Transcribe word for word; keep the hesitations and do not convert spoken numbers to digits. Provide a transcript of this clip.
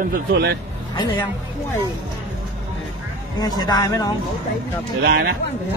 สุดๆเลย หายเหนื่อยยัง ยังไงเสียดายไหมน้อง เสียดายนะ